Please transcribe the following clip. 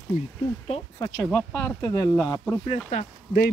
Qui tutto faceva parte della proprietà dei